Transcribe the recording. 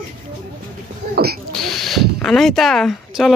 আনাহিতা চলো।